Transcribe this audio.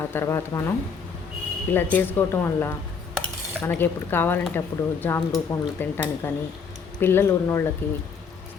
ఆ తర్వాత మనం ఇలా చేసుకోవటం వల్ల మనకి ఎప్పుడు కావాలంటే అప్పుడు జామ్ రూపంలో తినటానికి కానీ, పిల్లలు ఉన్నోళ్ళకి.